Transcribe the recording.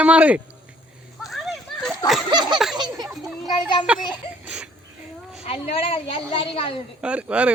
മാറ്. നിങ്ങൾ ചമ്പി എന്നോടെ എല്ലാരും കാണുന്നത്. മാറ് മാറ്.